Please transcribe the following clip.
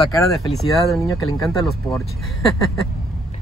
La cara de felicidad de un niño que le encantan los Porsche.